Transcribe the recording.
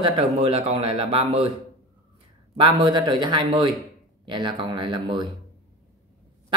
Ta trừ 10 là còn lại là 30. 30 ta trừ cho 20, vậy là còn lại là 10.